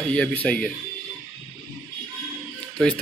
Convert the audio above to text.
ये अभी सही है। तो इस